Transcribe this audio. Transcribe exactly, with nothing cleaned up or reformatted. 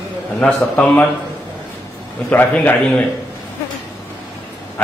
الناس تطمن، وانتوا عارفين قاعدين وين.